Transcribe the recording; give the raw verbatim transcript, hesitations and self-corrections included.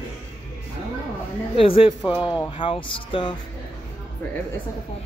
I don't know. I never. Is it for all house stuff? For every, it's like a five.